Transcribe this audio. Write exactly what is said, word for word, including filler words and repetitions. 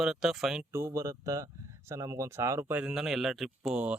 ಬರುತ್ತೆ, fine two ಬರುತ್ತೆ. So ನಮ್ಗೊಂದು ಸಾವಿರ ರೂಪಾಯಿದಿಂದನೂ ಎಲ್ಲ ಟ್ರಿಪ್ಪು.